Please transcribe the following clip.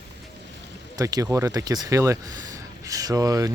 Такі гори, такі схили, що.